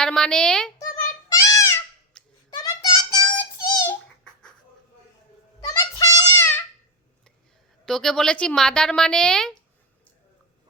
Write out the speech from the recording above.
মানে? তোমার পা, তোমার টাটা উচি, তোমার ছায়া। তোকে বলেছি মাদার মানে?